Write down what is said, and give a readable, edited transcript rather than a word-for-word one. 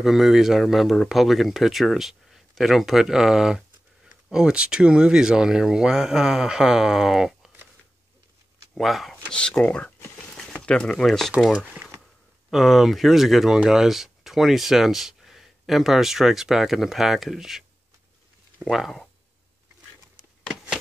Of movies I remember, Republican Pictures. They don't put, oh, it's two movies on here. Wow. Wow. Score. Definitely a score. Here's a good one, guys. 20 cents. Empire Strikes Back in the package. Wow.